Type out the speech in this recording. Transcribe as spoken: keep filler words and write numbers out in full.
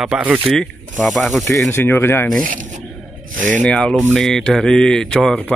Bapak Rudi, Bapak Rudi insinyurnya ini. Ini alumni dari Johor.